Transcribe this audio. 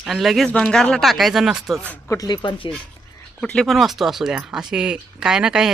आणि लगेच भंगारला टाकायचं नसतंच. कुठली पण चीज, कुठली पण वस्तू असू द्या, अशी काय ना काय.